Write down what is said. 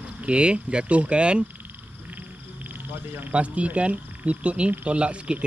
Okey, jatuhkan. Pastikan lutut ni tolak sikit ke